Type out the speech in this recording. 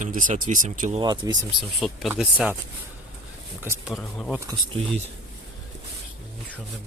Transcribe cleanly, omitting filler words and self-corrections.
78 кВт, 8750. Якась перегородка стоїть. Нічого не.